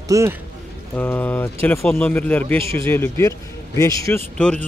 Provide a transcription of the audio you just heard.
Телефон номерлери 551 500 400.